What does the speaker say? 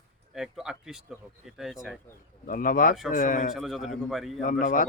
একটু আকৃষ্ট হোক, এটাই চাই। ধন্যবাদ। সবসময় ইনশাল্লাহ যতটুকু পারি আমরা। ধন্যবাদ।